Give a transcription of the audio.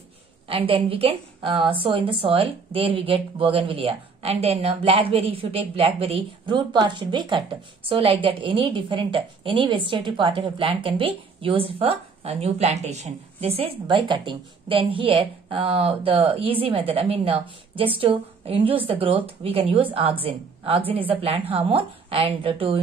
And then we can sow in the soil. There we get bougainvillea. And then blackberry, if you take blackberry, root part should be cut. So like that, any vegetative part of a plant can be used for a new plantation. This is by cutting. Then here, the easy method, I mean, just to induce the growth, we can use auxin. Auxin is the plant hormone, and to